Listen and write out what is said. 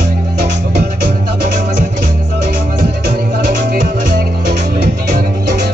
اوہ کالا کڑتا پجامہ ساڈے۔